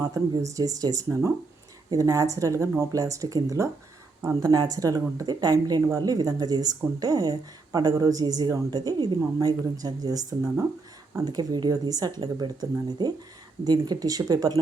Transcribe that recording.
మాత్రం యూజ్ చేసి చేసినాను. ఇది న్యాచురల్గా, నో ప్లాస్టిక్, ఇందులో అంత న్యాచురల్గా ఉంటుంది. టైం లేని వాళ్ళు ఈ విధంగా చేసుకుంటే పండగ రోజు ఈజీగా ఉంటుంది. ఇది మా అమ్మాయి గురించి అని చేస్తున్నాను, అందుకే వీడియో తీసి అట్లాగే పెడుతున్నాను. ఇది దీనికి టిష్యూ పేపర్లో.